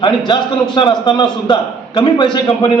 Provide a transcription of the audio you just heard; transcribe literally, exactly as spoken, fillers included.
आणि जास्त नुकसान असताना सुद्धा कमी पैसे कंपनीनं.